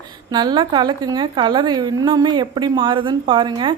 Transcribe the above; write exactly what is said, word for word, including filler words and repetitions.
நல்லா கலக்குங்க. கலர் இன்னுமே எப்படி மாறுதுன்னு பாருங்கள்.